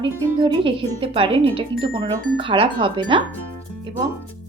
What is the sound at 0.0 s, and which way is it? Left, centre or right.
Speech, centre.